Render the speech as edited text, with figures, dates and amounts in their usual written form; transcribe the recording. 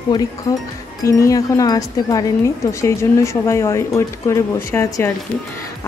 পরীক্ষক তিনি এখনও আসতে পারেননি, তো সেই জন্যই সবাই ওয়েট করে বসে আছে আর কি।